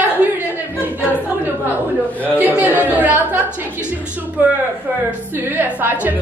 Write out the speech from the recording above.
Hyrjen e videos, ulu pa ulu. Kemi edhe dhuratat që i kishim kështu për sy e faqe.